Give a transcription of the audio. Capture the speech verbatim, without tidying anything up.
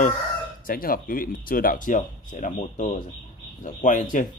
Tránh trường hợp quý vị mà chưa đảo chiều sẽ là motor rồi, rồi quay lên trên.